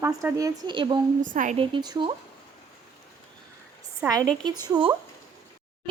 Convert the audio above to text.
5টা দিয়েছি এবং সাইডে কিছু।